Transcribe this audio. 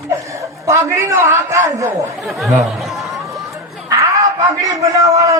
પાઘડીનો આકાર જુઓ. આ પાઘડી બનાવવાળા.